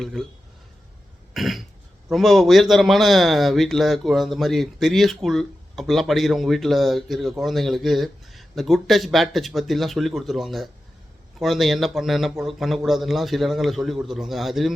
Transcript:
ரொம்ப உயர்தரமான வீட்டில், அந்த மாதிரி பெரிய ஸ்கூல் அப்படிலாம் படிக்கிறவங்க வீட்டில் இருக்க குழந்தைங்களுக்கு இந்த good touch bad touch பற்றிலாம் சொல்லி கொடுத்துருவாங்க. குழந்தைங்க என்ன பண்ண என்ன பண்ணக்கூடாதுன்னெலாம் சில இடங்களில் சொல்லி கொடுத்துருவாங்க. அதுலேயும்.